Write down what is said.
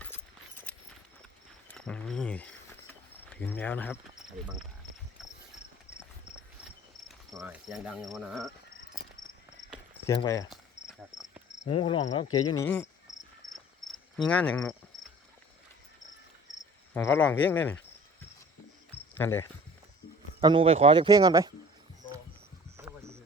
นี่ถึงแล้วนะครับ ไอ้บังตา โอ้ยเสียงดังอย่างวะนะ เสียงไปอ่ะ โอ้เขาร้องแล้วเกียอยู่นี่ มีงานอย่างเนาะ ของเขาร้องเพลงได้เนี่ย นั่นเดี๋ยว เอาหนูไปขอจากเพลงก่อนไป